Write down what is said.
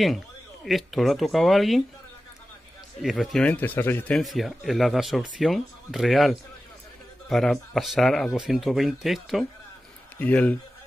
Bien, esto lo ha tocado a alguien y efectivamente esa resistencia es la de absorción real para pasar a 220 esto, y el